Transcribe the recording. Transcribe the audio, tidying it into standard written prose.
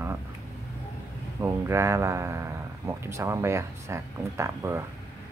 Đó. Nguồn ra là 1.6 ampere, sạc cũng tạm vừa.